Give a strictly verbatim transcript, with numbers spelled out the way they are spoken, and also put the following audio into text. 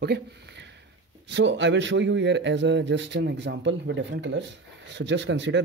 Okay, so I will show you here as a just an example with different colors. So just consider.